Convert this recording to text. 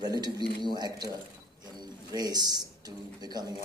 Relatively new actor in Race to becoming